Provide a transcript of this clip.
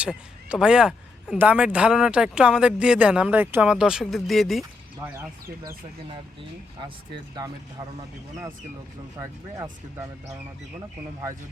তো ভাইয়া দামের ধারণাটা একটু আমাদের দিয়ে দেন, আমরা একটু আমার দর্শকদের দিয়ে দিই। ভাই আজকে বেচা কেনার দিন, আজকে দামের ধারণা দিব না, আজকে লোকজন থাকবে, আজকে দামের ধারণা দিব না। কোনো ভাই যদি